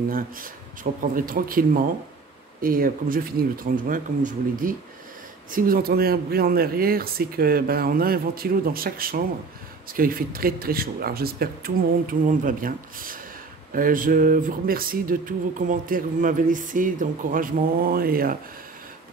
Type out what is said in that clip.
Je reprendrai tranquillement. Et comme je finis le 30 juin, comme je vous l'ai dit, si vous entendez un bruit en arrière, c'est que on a un ventilo dans chaque chambre parce qu'il fait très très chaud. Alors j'espère que tout le monde va bien. Je vous remercie de tous vos commentaires que vous m'avez laissés, d'encouragement et.